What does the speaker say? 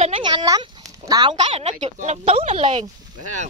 Nó nhanh lắm. Đào cái là nó tứ lên liền.